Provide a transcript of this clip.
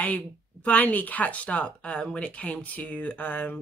I finally catched up when it came to